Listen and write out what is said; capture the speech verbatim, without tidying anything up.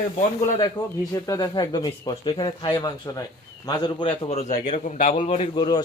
বনগুলা দেখো, ভিশেপটা দেখো একদম স্পষ্ট, এখানে থায়ে মাংস নাই, মাঝের উপরে এত বড় জায়গা, এরকম ডাবল বডির গরু।